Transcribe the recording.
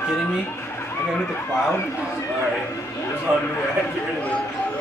Kidding me? I got hit the cloud? Sorry. It was on me. I had to get rid of it.